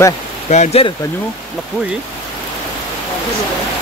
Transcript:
Banjir banyu mlebu iki.